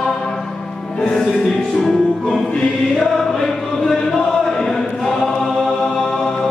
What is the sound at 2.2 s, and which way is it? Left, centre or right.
Music, centre.